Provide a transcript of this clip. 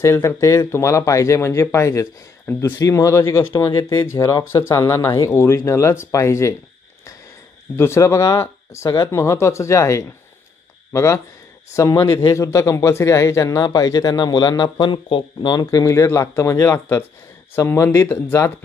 असेल तर ते तुम्हाला पाहिजे म्हणजे पाहिजेच. आणि दुसरी महत्त्वाची गोष्ट म्हणजे ते झेरॉक्स चालणार नाही, ओरिजिनलच पाहिजे. दुसरं बघा, सगळ्यात महत्त्वाचं जे आहे बघा, संबंधित हे सुद्धा कंपल्सरी आहे. ज्यांना पाहिजे त्यांना, मुलांना पण non creamy layer लागतं म्हणजे लागतंच. संबंधित जात.